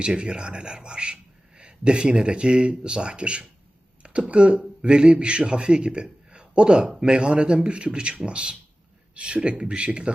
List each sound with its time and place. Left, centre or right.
0.0 s a man's voice: right